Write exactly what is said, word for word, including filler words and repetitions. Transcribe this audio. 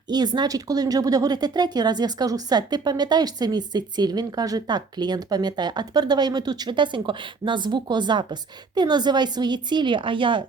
І, значить, коли він вже буде говорити третій раз, я скажу: все, ти пам'ятаєш це місце ціль? Він каже: так, клієнт пам'ятає. А тепер давай ми тут швидесенько на звукозапис. Ти називай свої цілі, а я.